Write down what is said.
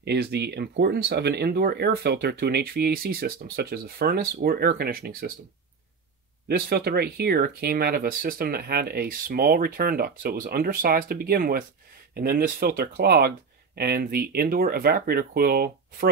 Is the importance of an indoor air filter to an HVAC system, such as a furnace or air conditioning system. This filter right here came out of a system that had a small return duct, so it was undersized to begin with, and then this filter clogged, and the indoor evaporator coil froze.